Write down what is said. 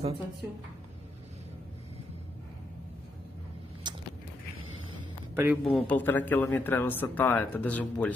По-любому 1,5 километра высота, это даже больше.